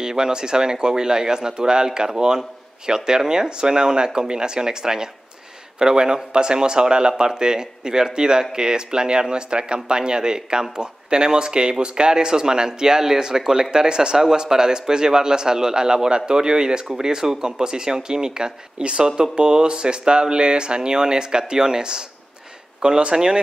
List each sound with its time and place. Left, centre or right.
0.0 s speech: centre